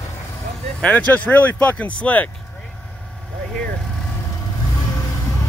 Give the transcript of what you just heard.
And it's just really fucking slick. Right here.